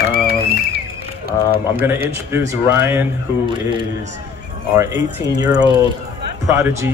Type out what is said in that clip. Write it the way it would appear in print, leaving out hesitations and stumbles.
I'm gonna introduce Ryan, who is our 18-year-old prodigy.